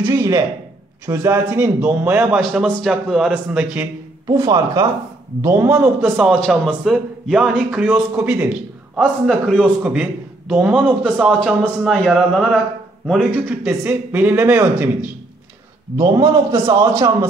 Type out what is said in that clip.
Ile çözeltinin donmaya başlama sıcaklığı arasındaki bu farka donma noktası alçalması yani kriyoskopi denir. Aslında kriyoskopi donma noktası alçalmasından yararlanarak molekül kütlesi belirleme yöntemidir. Donma noktası alçalması.